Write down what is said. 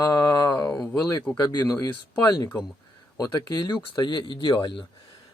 На велику кабіну із спальником отакий люк стає ідеально.